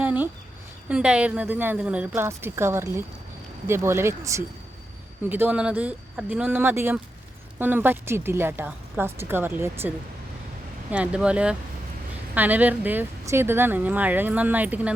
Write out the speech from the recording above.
ഞാൻ ഉണ്ടായിരുന്നത് ഞാൻ ഇതിങ്ങനെ ഒരു പ്ലാസ്റ്റിക് കവറിൽ ഇതേപോലെ വെച്ച്, എനിക്ക് തോന്നണത് അതിനൊന്നും അധികം ഒന്നും പറ്റിയിട്ടില്ല കേട്ടോ പ്ലാസ്റ്റിക് കവറിൽ വെച്ചത്. ഞാൻ ഇതുപോലെ അങ്ങനെ വെറുതെ ചെയ്തതാണ്. ഞാൻ മഴ നന്നായിട്ടിങ്ങനെ.